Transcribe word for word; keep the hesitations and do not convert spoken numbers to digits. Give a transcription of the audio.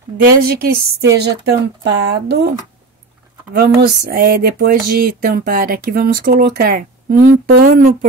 Desde que esteja tampado, vamos, é, depois de tampar aqui, vamos colocar um pano por